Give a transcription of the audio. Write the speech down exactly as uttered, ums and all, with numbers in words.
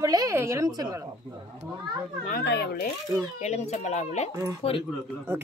அவளு எலுமிச்சம்பழம், மாங்காய் அவளு, எலுமிச்சம்பழம் அவளு, பொரி.